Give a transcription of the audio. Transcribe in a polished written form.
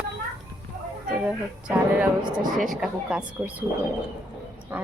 তো দেখো চালের অবস্থা শেষ, কাকু কাজ করছে উপরে।